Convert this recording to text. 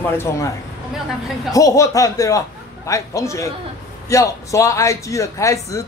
妈你创啊？我没有男朋友。好好谈对吧？来，同学要刷 IG 的开始。